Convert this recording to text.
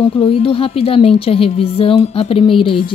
Concluído rapidamente a revisão, a primeira